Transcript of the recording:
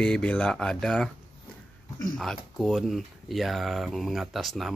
Bila ada akun yang mengatasnamakan.